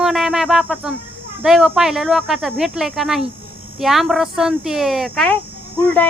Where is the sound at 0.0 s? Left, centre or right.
Centre.